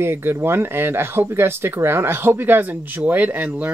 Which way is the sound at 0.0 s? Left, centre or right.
Right.